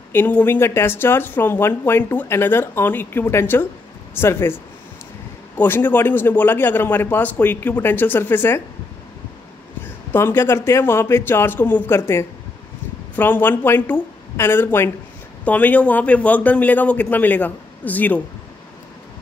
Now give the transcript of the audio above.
In moving a test charge from one point to another on equipotential surface. Question के according उसने बोला कि अगर हमारे पास कोई इक्विपोटेंशियल सरफेस है तो हम क्या करते हैं, वहाँ पे चार्ज को मूव करते हैं from one point to another point, तो हमें जो वहाँ पे वर्क डन मिलेगा वो कितना मिलेगा, ज़ीरो।